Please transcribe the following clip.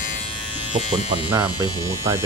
พกขนอ่อนหน้าใบหูใต้ใบ